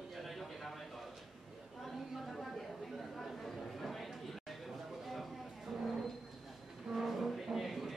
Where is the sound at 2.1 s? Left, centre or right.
Centre.